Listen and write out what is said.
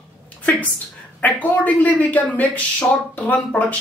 Fixed. Accordingly, we can make short run production.